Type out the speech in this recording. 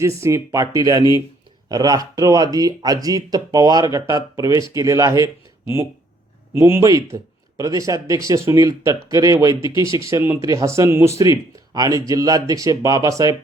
सिंह पाटील यांनी राष्ट्रवादी अजित पवार गटात प्रवेश केलेला आहे. मुंबईत प्रदेशाध्यक्ष सुनील तटकरे, वैद्यकीय शिक्षण मंत्री हसन मुश्रीफ आणि जिल्हाध्यक्ष बाबासाहेब.